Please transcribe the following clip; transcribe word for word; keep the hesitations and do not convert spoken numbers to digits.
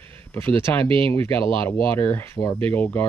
But for the time being, we've got a lot of water for our big old garden.